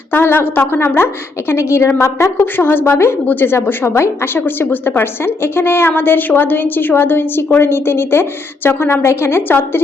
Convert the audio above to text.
তাহলে তখন আমরা এখানে গিরার মাপটা খুব সহজভাবে বুঝে যাব সবাই। আশা করছি বুঝতে পারছেন। এখানে আমাদের 2.25 ইঞ্চি 2.25 ইঞ্চি করে নিতে নিতে যখন আমরা এখানে 34